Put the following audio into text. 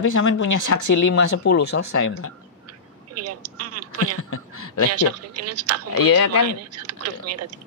Tapi sampean punya saksi 5 10 selesai, Mbak. Iya, punya. Punya Lah, iya. saksi. Ini tak kumpul semua Iya, kan? Ini satu grupnya tadi.